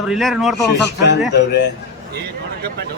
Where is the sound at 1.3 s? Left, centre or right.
Left.